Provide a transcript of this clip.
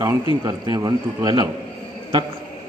Counting करते हैं 1 to 12 तक।